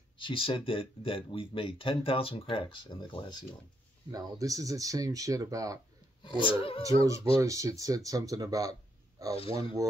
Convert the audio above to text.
She said that we've made 10,000 cracks in the glass ceiling. No, this is the same shit about where George Bush had said something about one world.